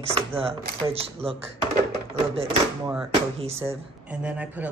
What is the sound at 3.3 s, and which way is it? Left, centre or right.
Speech, right.